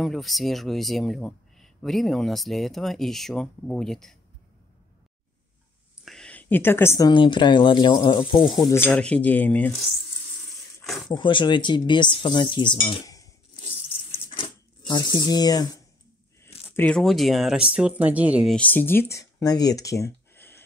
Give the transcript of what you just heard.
В свежую землю. Время у нас для этого еще будет. Итак, основные правила по уходу за орхидеями. Ухаживайте без фанатизма. Орхидея в природе растет на дереве, сидит на ветке.